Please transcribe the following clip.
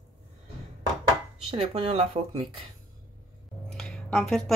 Și le punem la foc mic. Am fiert.